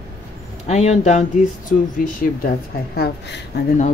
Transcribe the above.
Iron down these two V shape that I have, and then I'll